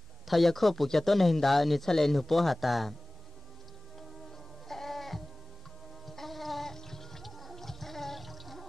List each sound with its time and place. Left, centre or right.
0.3 s speech: centre
4.6 s music: centre
6.0 s gargling: centre